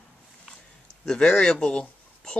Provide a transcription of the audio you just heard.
The variable